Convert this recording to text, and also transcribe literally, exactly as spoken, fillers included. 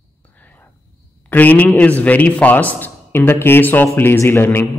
Training is very fast in the case of lazy learning.